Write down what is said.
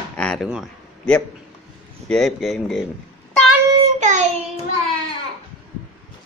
À đúng rồi. Tiếp. Game game game. Tân kỳ mà.